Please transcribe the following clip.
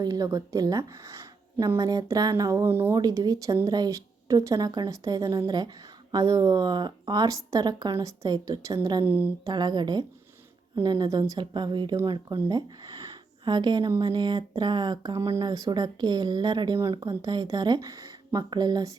ಇಲ್ಲೋ ಗೊತ್ತಿಲ್ಲ. ನಮ್ಮ ಮನೆ ಹತ್ರ ನಾವು ನೋಡಿದ್ವಿ, ಚಂದ್ರ ಎಷ್ಟು ಚೆನ್ನಾಗಿ ಕಾಣಿಸ್ತಾ ಇದ್ದಾನಂದರೆ ಅದು ಆರ್ಸ್ ಥರ ಕಾಣಿಸ್ತಾ ಇತ್ತು ಚಂದ್ರನ ತಳಗಡೆ. ನಾನು ಅದೊಂದು ಸ್ವಲ್ಪ ವೀಡಿಯೋ ಮಾಡಿಕೊಂಡೆ. ಹಾಗೆ ನಮ್ಮ ಮನೆ ಹತ್ರ ಕಾಮಣ್ಣ ಸುಡೋಕ್ಕೆ ಎಲ್ಲ ರೆಡಿ ಮಾಡ್ಕೊತಾ ಇದ್ದಾರೆ ಮಕ್ಕಳೆಲ್ಲ.